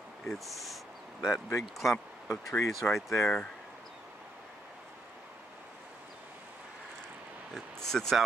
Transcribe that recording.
It's that big clump of trees right there. It sits out.